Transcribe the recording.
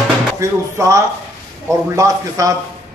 फिर उत्साह और उल्लास के साथ।